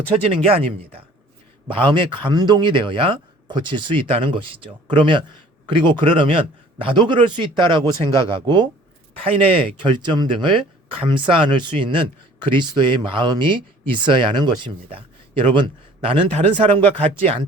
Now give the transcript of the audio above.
고쳐지는 게 아닙니다. 마음의 감동이 되어야 고칠 수 있다는 것이죠. 그러면 그리고 그러려면 나도 그럴 수 있다라고 생각하고 타인의 결점 등을 감싸 안을 수 있는 그리스도의 마음이 있어야 하는 것입니다. 여러분, 나는 다른 사람과 같지 않.